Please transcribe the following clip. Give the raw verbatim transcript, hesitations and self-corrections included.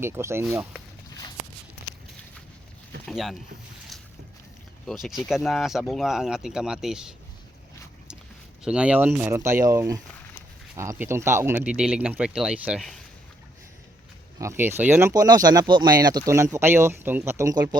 Ko sa inyo. Yan. So siksikan na sa bunga ang ating kamatis. So ngayon, meron tayong uh, pitong taong nagdidilig ng fertilizer. Okay, so yun lang po, no. Sana po may natutunan po kayo tung patungkol po.